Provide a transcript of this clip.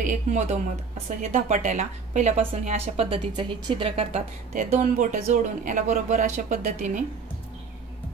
एक मधोमध असं हे धपाट्याला पहिल्यापासून हे अशा पद्धतीचं हे छिद्र करतात. ते दोन बोटं जोडून याला बरोबर अशा पद्धतीने.